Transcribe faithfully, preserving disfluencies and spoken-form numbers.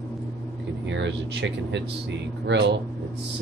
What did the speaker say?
You can hear as the chicken hits the grill, it's